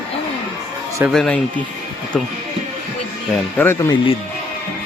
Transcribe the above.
790. Ito. Ayan. Pero ito may lid.